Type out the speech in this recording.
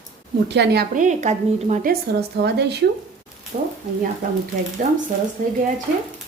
મુઠિયાને આપણે એકાદ મિનિટ માટે સરસ થવા દઈશું. તો અહીંયા આપણા મુઠિયા એકદમ સરસ થઈ ગયા છે.